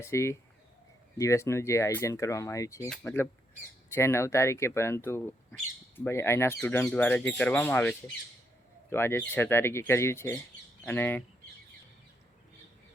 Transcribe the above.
દિવસનું જે આયોજન કરવામાં આવ્યું છે, મતલબ છે 9 તારીખે, પરંતુ ભાઈ અહીંના સ્ટુડન્ટ દ્વારા જે કરવામાં આવે છે, તો આજે 6 તારીખે કર્યું છે અને.